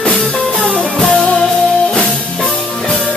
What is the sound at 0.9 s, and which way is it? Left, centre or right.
Music, centre.